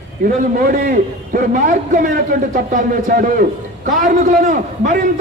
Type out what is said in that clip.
ఈరోజు మోడీ దుర్మార్గమైనటువంటి చట్టాలు చేశాడు. కార్మికులను మరింత.